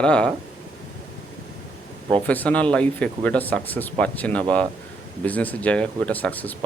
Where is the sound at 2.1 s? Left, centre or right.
Centre.